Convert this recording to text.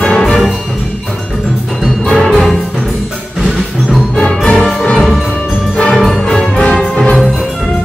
(no speech)